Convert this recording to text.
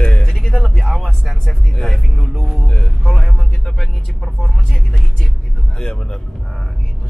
Jadi kita lebih awas kan, safety driving dulu. Kalau emang kita pengen ngicip performance ya kita icip gitu kan. Iya benar. Nah gitu.